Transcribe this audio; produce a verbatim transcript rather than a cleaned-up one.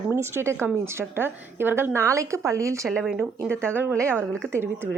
Administrator come instructor இவர்கள் நாளைக்கு பள்ளியில் செல்ல வேண்டும். இந்த தகவல்களை அவர்களுக்கு தெரிவித்து.